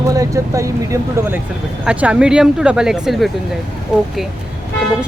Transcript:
तुम्हाला याच्यात ताई medium to double XL भेटणार. अच्छा, medium to double XL भेटून जाईल. ओके, तर बघू.